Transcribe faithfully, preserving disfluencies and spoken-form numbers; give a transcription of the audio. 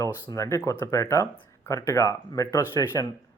వస్తుందండి. కొత్తపేట కరెక్ట్గా metro station.